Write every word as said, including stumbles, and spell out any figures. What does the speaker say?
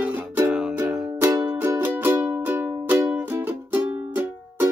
Up, down, down.